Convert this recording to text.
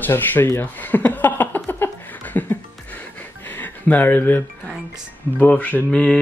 Qërshia. Mary Bib. Thanks. Bofshin mirë.